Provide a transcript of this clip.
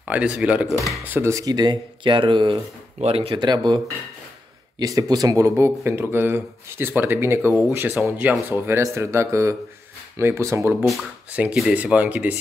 Haideți să vi-l arăt că se deschide, chiar nu are nicio treabă. Este pus în boloboc pentru că știți foarte bine că o ușă sau un geam sau o fereastră, dacă nu e pusă în boloboc, se închide, se va închide.